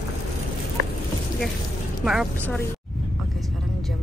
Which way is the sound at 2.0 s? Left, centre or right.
Centre.